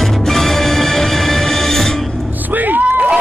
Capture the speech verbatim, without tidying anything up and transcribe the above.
Sweet!